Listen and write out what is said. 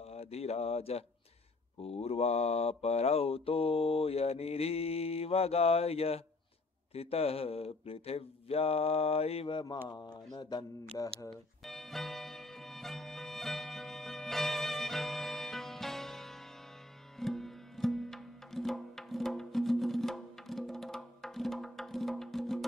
पूर्वापरौ तोयनिधिवगाह्य स्थितः पृथिव्या इव मानदण्डः।